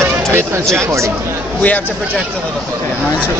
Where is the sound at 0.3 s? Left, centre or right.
Right.